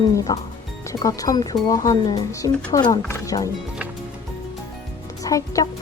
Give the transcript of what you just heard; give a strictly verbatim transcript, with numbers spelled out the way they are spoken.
제가 참 좋아하는 심플한 디자인이에요. 살짝.